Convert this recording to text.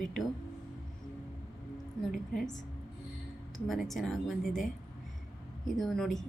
ಬಿಟ್ಟು ನೋಡಿ ಫ್ರೆಂಡ್ಸ್, ತುಂಬಾ ಚೆನ್ನಾಗಿ ಬಂದಿದೆ ಇದು ನೋಡಿ.